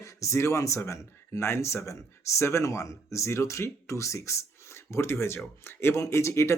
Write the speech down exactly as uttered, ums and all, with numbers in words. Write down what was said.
Zero one seven nine seven seven one zero three two six, ভর্তি হয়ে যাও। এবং এই যে এটা।